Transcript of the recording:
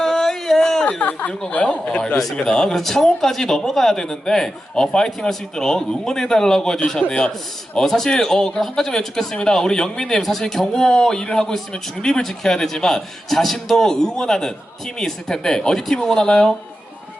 예 이런 건가요? 알겠습니다. 그래서 창원까지 넘어가야 되는데 파이팅 할 수 있도록 응원해달라고 해주셨네요. 사실 한 가지만 여쭙겠습니다. 우리 영민님 사실 경호 일을 하고 있으면 중립을 지켜야 되지만 자신도 응원하는 팀이 있을 텐데 어디 팀 응원하나요?